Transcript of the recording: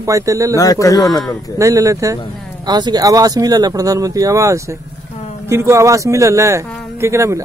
पाइ तऽ ले नहीं, कहियो नहीं लेलकै। नहीं लेलथि है। अहाँ सबके आवास मिलल है? प्रधानमंत्री आवास किनको आवास मिलल है? केकरा मिलल?